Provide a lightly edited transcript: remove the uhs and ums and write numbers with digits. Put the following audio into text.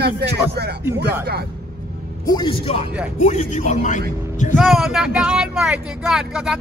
Trust in God. Who is God? Yeah. Who is the Almighty? No, not the Almighty God, because